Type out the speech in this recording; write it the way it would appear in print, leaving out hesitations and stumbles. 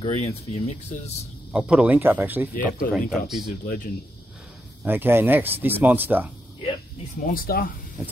Ingredients for your mixes. I'll put a link up actually for Dr. Green Thumbs. He's a legend. Okay, next, this monster. Yep, this monster.